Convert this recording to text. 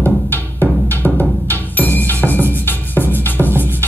(no speech)